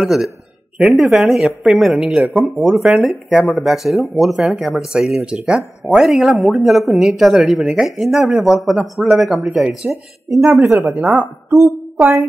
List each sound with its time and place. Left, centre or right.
0.0 s speech: centre
10.6 s a woman's voice: right